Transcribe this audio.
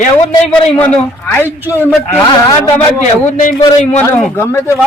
એવું જ નહીં પડે ઈમોનું. આઈ જ જો એમ જ. હા, તમારે કહેવું જ નહીં પડે ઈમોનું. ગમે તે.